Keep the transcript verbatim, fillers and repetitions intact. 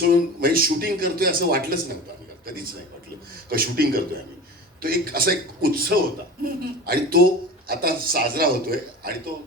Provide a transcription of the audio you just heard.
म्हणजे शूटिंग करतोय असं वाटलंच नव्हतं आम्ही, कधीच नाही वाटलं का शूटिंग करतोय आम्ही. तो एक असा एक उत्सव होता आणि तो आता साजरा होतोय आणि तो.